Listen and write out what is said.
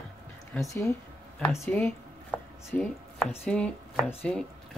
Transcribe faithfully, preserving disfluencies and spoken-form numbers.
Así, así, así, así, así.